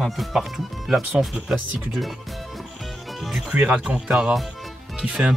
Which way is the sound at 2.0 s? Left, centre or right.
Centre.